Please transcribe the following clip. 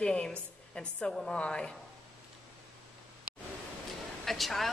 Games, and so am I. A child.